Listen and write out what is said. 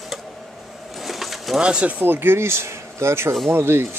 When I said full of goodies, that's right, one of these.